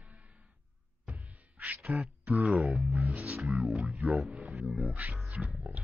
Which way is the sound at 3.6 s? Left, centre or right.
Centre.